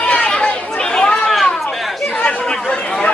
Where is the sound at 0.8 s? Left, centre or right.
Centre.